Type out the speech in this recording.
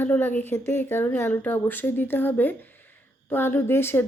ভালো লাগে খেতে, এই কারণে আলুটা অবশ্যই দিতে হবে। তো আলু দিয়ে সেদ্ধ।